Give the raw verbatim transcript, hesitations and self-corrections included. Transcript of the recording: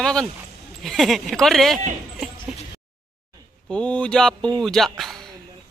ನಮಗೊಂದು ಕೊಡ್ರಿ. ಪೂಜಾ ಪೂಜಾ.